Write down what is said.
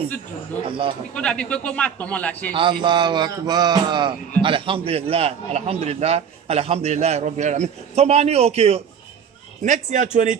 Sì dùnú. Allah. Kó dàbí pé kó má tán mọ́ la ṣe ń ṣe. Allahu Akbar. Alhamdulillah, alhamdulillah, alhamdulillah rabbil alamin. Tó bá ní òkè next year 20.